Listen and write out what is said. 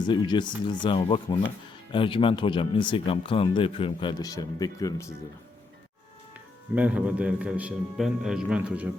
Ücretsiz yıldızname bakımını Ercüment Hocam Instagram kanalında yapıyorum kardeşlerim. Bekliyorum sizleri. Merhaba değerli kardeşlerim. Ben Ercüment Hoca.